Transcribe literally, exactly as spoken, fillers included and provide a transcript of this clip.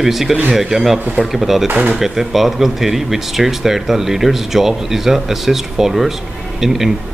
Basically है क्या, मैं आपको पढ़ के बता देता हूँ। वो कहते हैं path girl theory which states that the leader's job is a assist followers in.